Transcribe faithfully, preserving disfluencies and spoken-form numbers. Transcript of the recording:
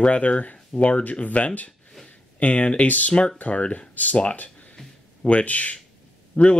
Rather large vent and a smart card slot, which really